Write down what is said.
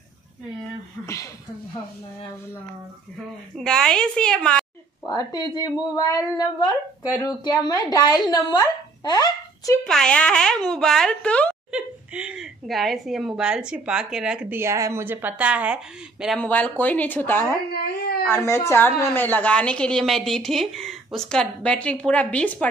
नया blog. Guys ये what is mobile number करूँ क्या मैं डायल नंबर है? छिपाया है मोबाइल तुम। गाइस ये मोबाइल छिपा के रख दिया है, मुझे पता है मेरा मोबाइल कोई नहीं छूता है। और मैं चार्ज में मैं लगाने के लिए मैं दी थी, उसका बैटरी पूरा 20।